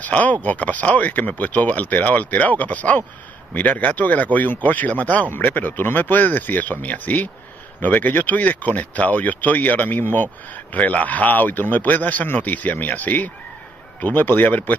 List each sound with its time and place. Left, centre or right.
0.0 s speech: left